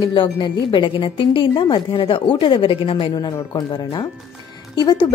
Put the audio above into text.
ವ್ಲಾಗ್ನಲ್ಲಿ ಬೆಳಗಿನ ತಿಂಡಿಯಿಂದ ಮಧ್ಯಾಹ್ನದ ಊಟದವರೆಗಿನ ಮೆನುನ ನೋಡ್ಕೊಂಡು ಬರೋಣ. ಇವತ್ತು.